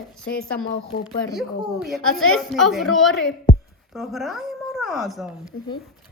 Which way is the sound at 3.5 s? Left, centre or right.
Left.